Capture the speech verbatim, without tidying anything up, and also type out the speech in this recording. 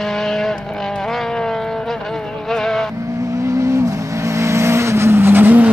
(no speech)